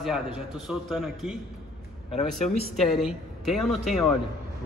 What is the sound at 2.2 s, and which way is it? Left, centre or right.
Speech, left.